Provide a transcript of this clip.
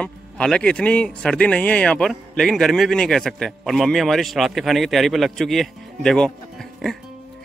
हालांकि इतनी सर्दी नहीं है यहाँ पर, लेकिन गर्मी भी नहीं कह सकते। और मम्मी हमारी रात के खाने की तैयारी पर लग चुकी है, देखो।